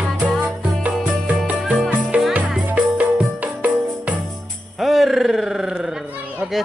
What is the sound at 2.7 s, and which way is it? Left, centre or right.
Music, centre.